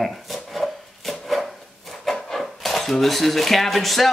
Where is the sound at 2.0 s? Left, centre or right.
Centre.